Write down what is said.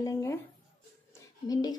लेंगे। भिंडी।